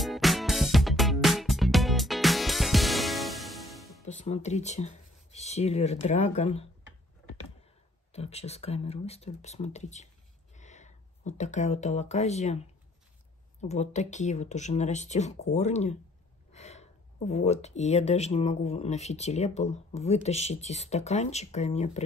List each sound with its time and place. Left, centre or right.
0.0 s music: centre
4.0 s speech: centre
8.1 s speech: centre
13.6 s speech: centre